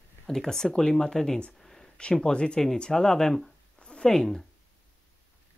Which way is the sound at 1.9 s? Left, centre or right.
Centre.